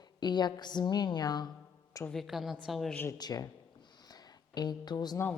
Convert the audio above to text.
I jak zmienia człowieka na całe życie. I tu znowu.